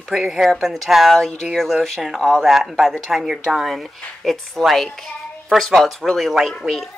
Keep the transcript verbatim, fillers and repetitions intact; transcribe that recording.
You put your hair up in the towel, you do your lotion, all that, and by the time you're done, it's like, first of all, it's really lightweight.